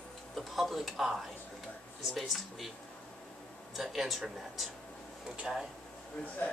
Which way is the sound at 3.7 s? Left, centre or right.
Centre.